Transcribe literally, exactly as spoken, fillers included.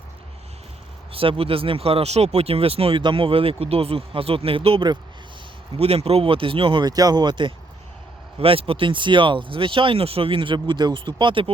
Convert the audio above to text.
Все буде з ним хорошо. Потім весною дамо велику дозу азотних добрив. Будемо пробувати з нього витягувати весь потенціал. Звичайно, що він вже буде уступати по.